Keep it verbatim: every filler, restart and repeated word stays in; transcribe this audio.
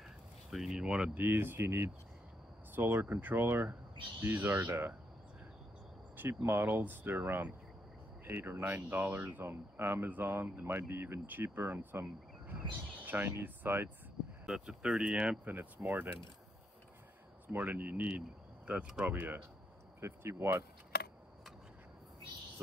So you need one of these. You need solar controller. These are the cheap models. They're around eight or nine dollars on Amazon. It might be even cheaper on some Chinese sites. That's a thirty amp, and it's more than it's more than you need. That's probably a fifty watt.